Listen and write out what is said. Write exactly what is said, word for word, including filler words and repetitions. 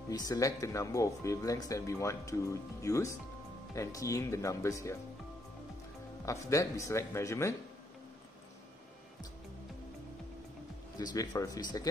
We select the number of wavelengths that we want to use and key in the numbers here. After that, we select measurement. Just wait for a few seconds.